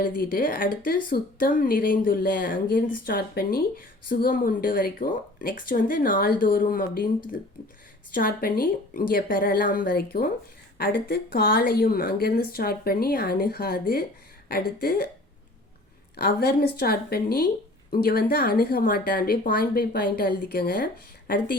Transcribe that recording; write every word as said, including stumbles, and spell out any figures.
எழுதிட்டு அடுத்து சுத்தம் நிறைந்துள்ள அங்கேருந்து ஸ்டார்ட் பண்ணி சுகம் உண்டு வரைக்கும். நெக்ஸ்ட் வந்து நாள்தோறும் அப்படின்னு ஸ்டார்ட் பண்ணி இங்கே பெறலாம் வரைக்கும். அடுத்து காலையும் அங்கேருந்து ஸ்டார்ட் பண்ணி அணுகாது. அடுத்து அவர்னு ஸ்டார்ட் பண்ணி இங்கே வந்து அணுக மாட்டான், அப்படியே point by point எழுதிக்கோங்க. அடுத்து.